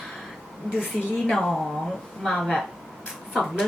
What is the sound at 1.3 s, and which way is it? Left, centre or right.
A woman's voice, centre.